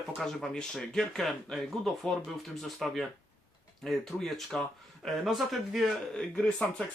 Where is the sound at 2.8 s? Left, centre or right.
Centre.